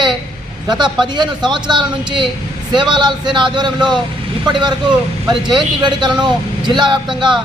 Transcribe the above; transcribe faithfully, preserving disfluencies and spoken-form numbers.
గత పదిహేను సంవత్సరాల నుంచి సేవాలాల్ సేన ఆధ్వర్యంలో ఇప్పటి వరకు మరి జయంతి వేడుకలను జిల్లా వ్యాప్తంగా.